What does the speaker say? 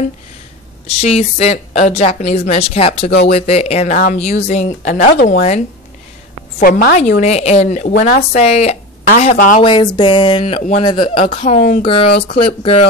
She sent a Japanese mesh cap to go with it, and I'm using another one for my unit. And when I say I have always been one of the comb girls, clip girl.